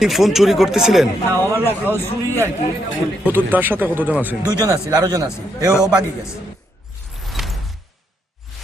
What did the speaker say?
Phone চুরি করতেছিলেন? না, আমার লোক চুরি আর কি। কত তার সাথে কতজন আছেন? দুইজন আছিল, আরো জন আছিল, এও বাগি গেছে।